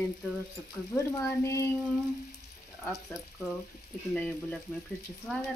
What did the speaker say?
तो सबको good morning. आप सबको एक नए ब्लॉग में फिर से स्वागत।